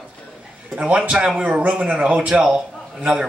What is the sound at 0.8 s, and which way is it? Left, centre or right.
A man's voice, right.